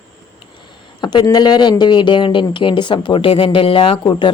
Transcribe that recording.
അപ്പോൾ ഇന്നലെ വരെ എന്റെ വീഡിയോ കണ്ട് എനിക്ക് വേണ്ടി സപ്പോർട്ട് ചെയ്ത എന്റെ എല്ലാ കൂട്ടുകാർക്കും.